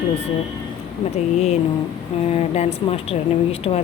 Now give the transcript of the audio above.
Clues ಮತ್ತು ಏನು dance master ನಿಮಗೆ ಇಷ್ಟವಾದ.